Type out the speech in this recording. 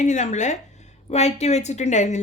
ഇനി നമ്മൾ വഴറ്റി വെച്ചിട്ടുണ്ടായിരുന്നില്ല.